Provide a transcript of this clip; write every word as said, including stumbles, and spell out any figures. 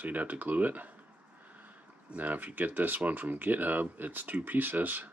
So you'd have to glue it. Now if you get this one from GitHub, it's two pieces.